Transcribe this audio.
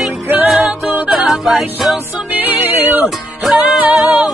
Encanto da paixão sumiu. Oh.